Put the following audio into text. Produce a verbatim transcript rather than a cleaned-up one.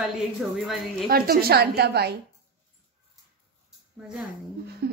वाली, एक धोबी वाली, एक और तुम शांता बाई। मजा नहीं।